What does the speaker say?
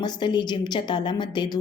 मस्त लेझिमच्या तालामध्ये.